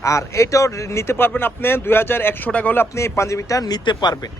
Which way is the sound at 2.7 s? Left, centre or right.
Left.